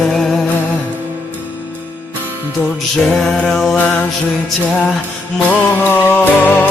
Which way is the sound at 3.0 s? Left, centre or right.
Centre.